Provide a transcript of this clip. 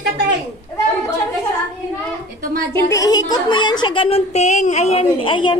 Ito, ma. Hindi, ihikot mo yan siya ganun, Ting. Ayan, ayan.